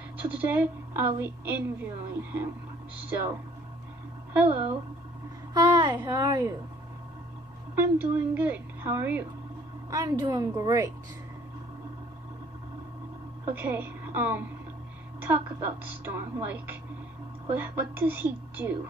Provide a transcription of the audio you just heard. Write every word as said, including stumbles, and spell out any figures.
So today I'll be interviewing him. So, hello. Hi, how are you? I'm doing good. How are you? I'm doing great. Okay, um, talk about Storm. Like, what, what does he do?